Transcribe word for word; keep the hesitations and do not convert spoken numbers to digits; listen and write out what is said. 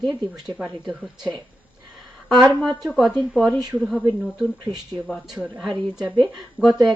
দিয়ে দিবসটি পালিত হচ্ছে। আর মাত্র কদিন পরই শুরু হবে নতুন খ্রিস্টীয় বছর। হারিয়ে যাবে গত এক।